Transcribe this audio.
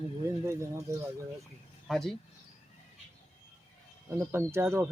ગોવિંદભાઈ જનાભાઈ વાઘેલા છું. હાજી. અને પંચાયત.